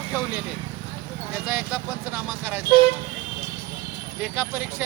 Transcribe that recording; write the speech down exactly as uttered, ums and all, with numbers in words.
ठेवलेले, त्याचा एकदा पंचनामा करायचा आहे आम्हाला. लेखा परीक्षा.